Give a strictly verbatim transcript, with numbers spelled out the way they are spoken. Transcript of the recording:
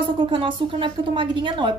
Eu tô colocando açúcar não é porque eu tô magrinha, não. É